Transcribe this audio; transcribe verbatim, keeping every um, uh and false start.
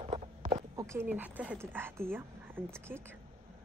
وكاينين حتى هاد الأحذية عند كيك.